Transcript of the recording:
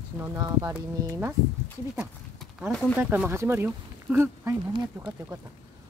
の縄張りにいます。ちびたん、マラソン大会も始まるよ。はい、間に合ってよかったよかった。